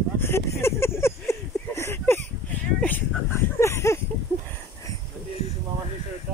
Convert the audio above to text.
Hindi sumama si Sir.